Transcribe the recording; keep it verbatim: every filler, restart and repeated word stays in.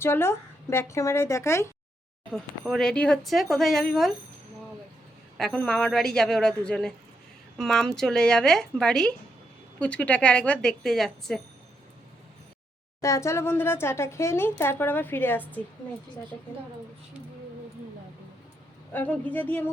চলো ব্যাক ক্যামেরায় দেখাই। ও রেডি হচ্ছে, কোথায় যাবি বল? এখন মামার বাড়ি যাবে ওরা দুজনে। মাম চলে যাবে বাড়ি, পুচকুটাকে আরেকবার দেখতে যাচ্ছে। তা চলো বন্ধুরা, চাটা খেয়ে নিই, তারপর আবার ফিরে আসছি। চাটা খেয়ে এখন ভিজে দিয়ে।